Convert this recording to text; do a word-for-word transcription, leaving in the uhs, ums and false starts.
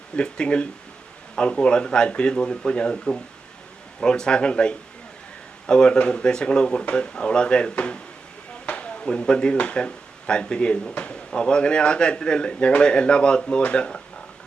ലിഫ്റ്റിങ്ങിൽ അവൾക്ക് വളരെ താല്പര്യം തോന്നിയപ്പോൾ ഞങ്ങൾക്കും പ്രോത്സാഹനം ഉണ്ടായി. അത് വേണ്ട നിർദ്ദേശങ്ങളൊക്കെ കൊടുത്ത് അവൾ ആ കാര്യത്തിൽ മുൻപന്തിയിൽ നിൽക്കാൻ താല്പര്യമായിരുന്നു. അപ്പോൾ അങ്ങനെ ആ കാര്യത്തിൽ ഞങ്ങൾ എല്ലാ ഭാഗത്തു നിന്നും.